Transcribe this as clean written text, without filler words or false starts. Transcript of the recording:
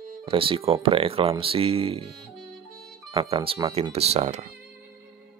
Resiko preeklamsi akan semakin besar.